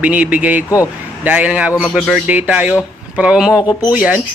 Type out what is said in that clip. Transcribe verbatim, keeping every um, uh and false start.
Binibigay ko. Dahil nga po magbe-birthday tayo, promo ko po yan.